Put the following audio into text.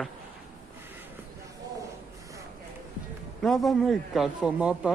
Now the makeup for my.